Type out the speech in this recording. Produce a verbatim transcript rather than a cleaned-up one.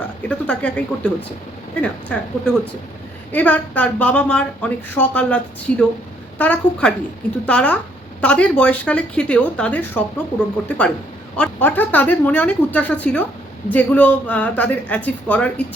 এটা তো তাকে একাই করতে হচ্ছে, তাই না? হ্যাঁ, করতে হচ্ছে। এবার তার বাবা মার অনেক শখ আহ্লাদ ছিল, তারা খুব খাটিয়ে, কিন্তু তারা তাদের বয়সকালে খেটেও তাদের স্বপ্ন পূরণ করতে পারেনি। অর্থাৎ তাদের মনে অনেক উচ্চাশা ছিল যেগুলো তাদের অ্যাচিভ করার ইচ্ছা।